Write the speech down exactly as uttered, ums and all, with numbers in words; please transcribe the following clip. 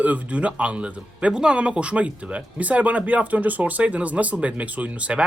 Övdüğünü anladım. Ve bunu anlamak hoşuma gitti be. Misal bana bir hafta önce sorsaydınız nasıl Mad Max oyununu sever